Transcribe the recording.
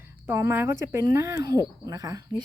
ต่อมาก็จะเป็นหน้า 6 นะคะ